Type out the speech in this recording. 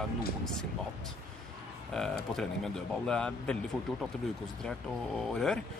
Noensinne har hatt på trening med en dødball. Det er veldig fort gjort at det blir ukonsentrert og rør.